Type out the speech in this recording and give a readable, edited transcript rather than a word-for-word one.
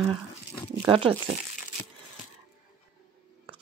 Gadżety.